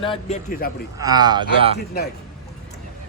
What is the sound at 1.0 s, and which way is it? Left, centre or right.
Speech, centre.